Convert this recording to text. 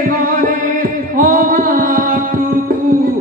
ঘরে অভাবটুকু।